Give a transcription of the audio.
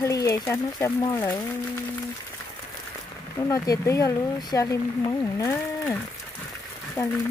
Li sao nó sao mò lỡ lúc nó chỉ tới giờ lúc xa li mong nữa xa li.